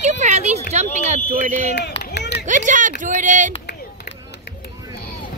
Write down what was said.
You for at least jumping up, Jordan. Good job, Jordan.